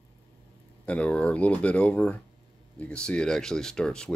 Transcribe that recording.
And or a little bit over, you can see it actually starts